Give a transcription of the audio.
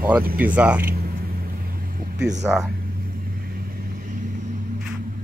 Hora de pisar. O pisar.